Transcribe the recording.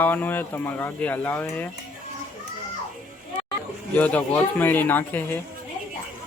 હલાવવાનું છે તો મારા કાકી હલાવે છે. જો તો કોથમીરી નાખે છે.